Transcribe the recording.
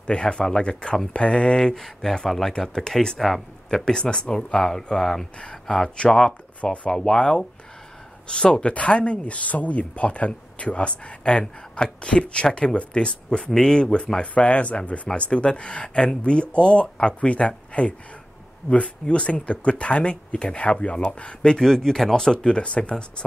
They have like a campaign, they have like the case, the business job for a while. So the timing is so important to us, and I keep checking with this, with me, with my friends, and with my students, and we all agree that, hey, with using the good timing, it can help you a lot. Maybe you can also do the same.